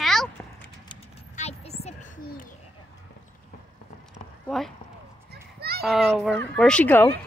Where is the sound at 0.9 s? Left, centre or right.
Left.